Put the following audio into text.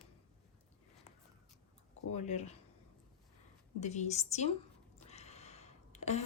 Колір 200.